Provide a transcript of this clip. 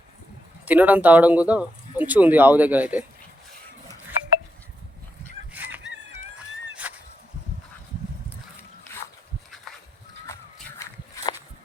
తినడం తాగడం కూడా మంచిగా ఉంది ఆవు దగ్గర అయితే.